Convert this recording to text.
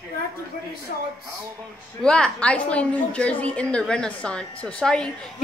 We're at the Renaissance. We're at Iceland, New Jersey in the Renaissance. So sorry.